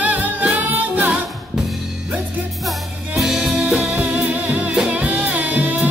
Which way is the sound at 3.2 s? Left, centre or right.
Centre.